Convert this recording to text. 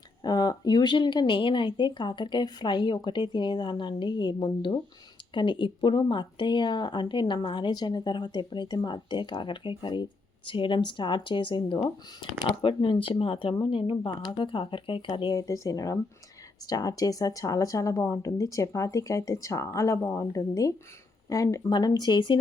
యూజువల్గా నేనైతే కాకరకాయ ఫ్రై ఒకటే తినేదాన్నండి ముందు. కానీ ఇప్పుడు మా అత్తయ్య, అంటే నా మ్యారేజ్ అయిన తర్వాత ఎప్పుడైతే మా అత్తయ్య కాకరకాయ కర్రీ చేయడం స్టార్ట్ చేసిందో అప్పటి నుంచి మాత్రము నేను బాగా కాకరకాయ కర్రీ అయితే తినడం స్టార్ట్ చేసా. చాలా చాలా బాగుంటుంది. చపాతీకి అయితే చాలా బాగుంటుంది. అండ్ మనం చేసిన